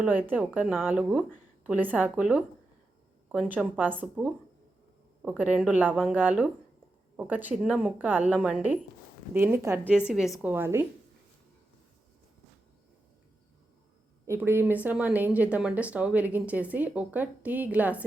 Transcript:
అయితే ఒక 4 తులసాకులు, కొంచెం పసుపు, ఒక 2 లవంగాలు, ఒక చిన్న ముక్క అల్లం అండి. దీన్ని కట్ చేసి వేసుకోవాలి. ఇప్పుడు ఈ మిశ్రమాన్ని ఏం చేద్దామంటే స్టవ్ వెలిగించేసి ఒక టీ గ్లాస్.